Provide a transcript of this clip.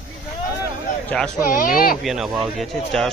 490 રૂપિયાના ભાવ જે છે. ચાર.